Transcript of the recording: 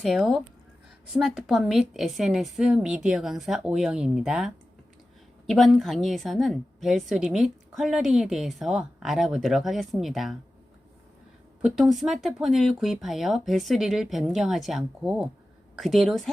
안녕하세요. 스마트폰 및 SNS 미디어 강사 오영희입니다. 이번 강의에서는 벨소리 및 컬러링에 대해서 알아보도록 하겠습니다. 보통 스마트폰을 구입하여 벨소리를 변경하지 않고 그대로